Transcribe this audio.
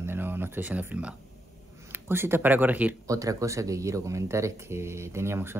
Donde no estoy siendo filmado. Cositas para corregir. Otra cosa que quiero comentar es que teníamos